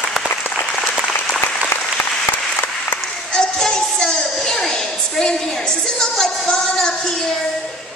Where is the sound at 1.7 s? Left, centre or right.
Left.